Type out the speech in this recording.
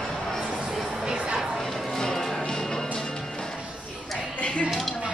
Exactly. Right.